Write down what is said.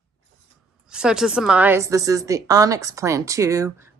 So to surmise, this is the Onyx Plan 2.